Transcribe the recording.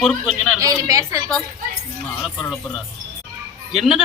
பொறுப்பு கொஞ்ச நேரம். ஏய், நீ பேசுறது போ. அழப்பற அழப்படுறா. என்னதான்.